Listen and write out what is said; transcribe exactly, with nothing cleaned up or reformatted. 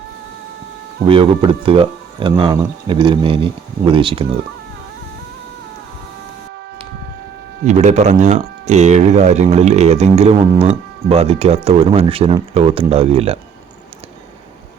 ഉപയോഗപ്പെടുത്തുക എന്നാണ് നബി തിരുമേനി ഉപദേശിക്കുന്നത്. ഇവിടെ പറഞ്ഞ ഏഴ് കാര്യങ്ങളിൽ ഏതെങ്കിലും ഒന്ന് ബാധിക്കാത്ത ഒരു മനുഷ്യനും ലോകത്തുണ്ടാകുകയില്ല.